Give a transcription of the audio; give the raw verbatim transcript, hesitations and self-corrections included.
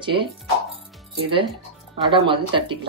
வச்சு இதை அடை மாதிரி தட்டிக்கலாம்.